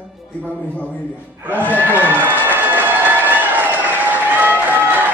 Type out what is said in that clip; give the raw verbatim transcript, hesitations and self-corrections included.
Y para mi familia. Gracias a todos.